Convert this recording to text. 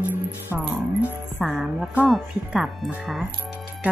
1 2 3 แล้วก็พลิกกลับนะคะ